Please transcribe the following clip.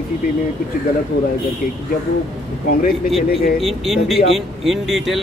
NCP में कुछ गलत हो रहा है करके, जब वो कांग्रेस में चले गए। In detail.